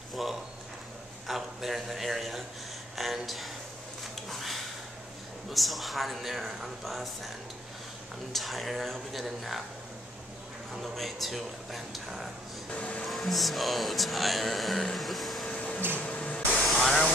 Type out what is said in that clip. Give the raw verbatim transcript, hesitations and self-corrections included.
Well, out there in the area, and it was so hot in there on the bus, and I'm tired. I hope we get a nap on the way to Atlanta. So tired. On our